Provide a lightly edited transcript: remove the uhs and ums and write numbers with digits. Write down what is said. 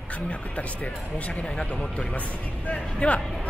噛みまくったりして申し訳ないなと思っております。では。